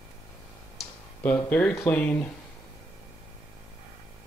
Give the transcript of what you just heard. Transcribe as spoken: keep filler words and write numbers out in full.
But very clean.